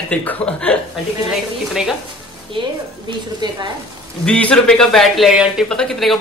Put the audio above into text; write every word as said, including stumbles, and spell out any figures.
देखो आंटी कितने कितने का? ये बीस रुपए का है। बीस रुपए का बैट ले आए आंटी, पता कितने का?